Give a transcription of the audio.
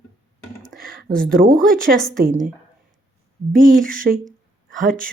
З другої частини більший гачок.